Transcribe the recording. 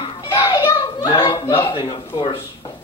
No, nothing, of course.